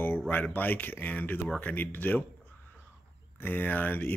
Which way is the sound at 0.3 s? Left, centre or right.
Left.